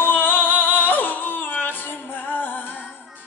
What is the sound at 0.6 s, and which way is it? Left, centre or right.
Music, left.